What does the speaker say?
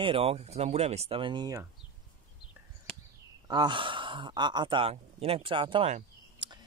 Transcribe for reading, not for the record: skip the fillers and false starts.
Rok, tak to tam bude vystavený a tak. Jinak, přátelé,